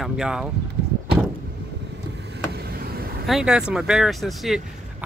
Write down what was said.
Y'all. Ain't that some embarrassing shit?